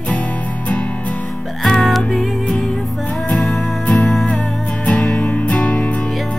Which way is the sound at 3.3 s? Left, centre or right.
Centre.